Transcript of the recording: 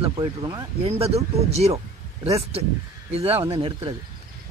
போயிட்டுருக்கோம்னா 80 to 0 rest, இதுதான் வந்து நிறுத்துறது.